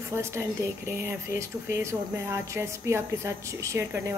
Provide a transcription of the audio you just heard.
First time देख रहे हैं face to face, और मैं आज रेसिपी आपके साथ शेयर करने।